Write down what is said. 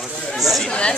Sì.